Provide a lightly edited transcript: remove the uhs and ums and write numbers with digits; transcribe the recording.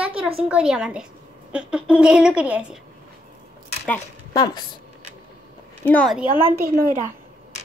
Ya quiero 5 diamantes. No quería decir. Dale, vamos. No, diamantes no era.